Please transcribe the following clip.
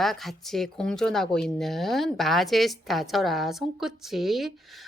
같이 공존하고 있는 마제스타 저라 손끝이.